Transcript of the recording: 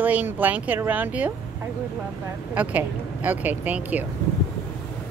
Blanket around you? I would love that. Thank Okay. you. Okay, thank you.